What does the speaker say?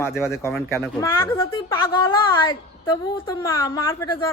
মাঝে মাঝে কমেন্ট কেন করছো? মা যদি পাগল হয় তবু তো মা, মার পেটে।